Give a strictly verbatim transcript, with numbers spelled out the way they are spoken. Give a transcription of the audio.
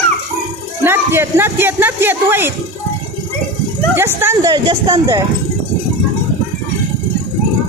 Not yet, not yet, not yet. Wait. Just stand there, just stand there.